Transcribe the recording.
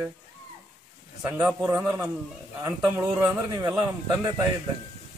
ಸಂಗಾಪುರ ಅಂದ್ರೆ ನಮ್ಮ ಅಣ್ತಮ್ಮಳೂರು ಅಂದ್ರೆ ನೀವೆಲ್ಲ ನಮ್ಮ ತಂದೆ ತಾಯಿ ಇದ್ದಂಗೆ.